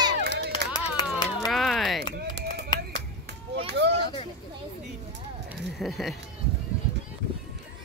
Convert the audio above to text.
All right.